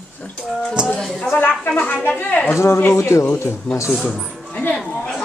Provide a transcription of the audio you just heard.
हजुरहरूको त्यो हो, त्यो मासु त्यो।